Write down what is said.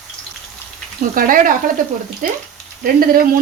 உங்கள் கடாயோட அகலத்தை பொறுத்துட்டு 2 தடவை 3.